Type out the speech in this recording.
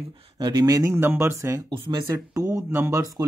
Remaining numbers हैं उसमें से 2 नंबर्स को।